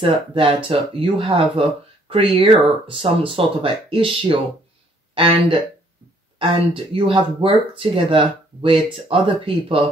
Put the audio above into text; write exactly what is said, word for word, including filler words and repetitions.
Uh, that uh, you have uh, created some sort of an issue and and you have worked together with other people.